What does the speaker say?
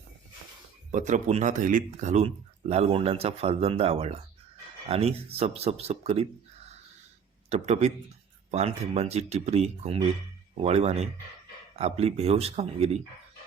पत्र पुन्हा थैलीत घालून लाल गोंड्यांचा फासदंड आवळला आणि सप सप सप करीत टपटपीत पानथेंबांची टिपरी घुमवीत वाळीवाने आपली बेहोश कामगिरी.